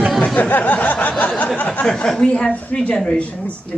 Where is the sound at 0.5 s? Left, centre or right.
Left.